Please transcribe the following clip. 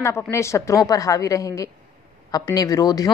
आप अपने शत्रुओं पर हावी रहेंगे, अपने विरोधियों।